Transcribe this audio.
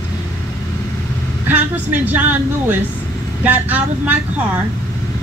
Congressman John Lewis got out of my car.